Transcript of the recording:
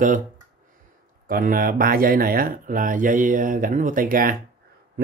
Cơ. Còn ba dây này á là dây gắn vô tay ga.